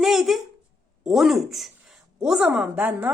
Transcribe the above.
Neydi? 13. O zaman ben ne